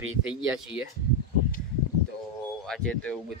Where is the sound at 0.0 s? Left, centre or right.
Right.